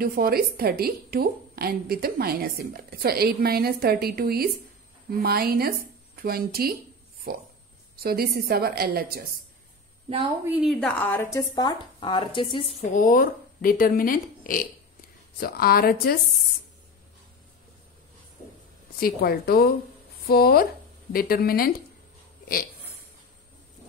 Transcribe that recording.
4 is 32 and with the minus symbol. So 8 minus 32 is minus 24. So this is our LHS. Now we need the RHS part. RHS is 4 determinant A. So RHS is equal to 4 determinant A.